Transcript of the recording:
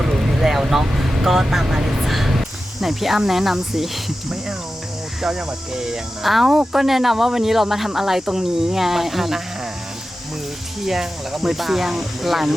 รู้อยู่แล้วเนาะก็ตามมาเลยจ้าไหนพี่อ้ำแนะนำสิ ไม่เอาเจ้าอย่ามาเกงนะ เอ้า ก็แนะนำว่าวันนี้เรามาทำอะไรตรงนี้ไง มาทานอาหาร มื้อเที่ยงแล้วก็ มื้อเที่ยง lunch.